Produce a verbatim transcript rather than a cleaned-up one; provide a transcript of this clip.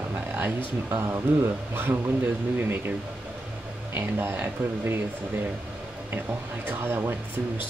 I, I used uh, Lua, Windows Movie Maker, and I, I put up a video through there, and oh my god, that went through.